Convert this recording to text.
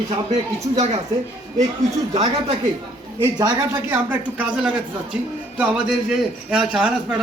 সামনে কিছু জায়গা আছে, এই কিছু জায়গাটাকে আমরা একটু কাজে লাগাতে চাচ্ছি। তো আমাদের যে শাহনাজ ম্যাডাম।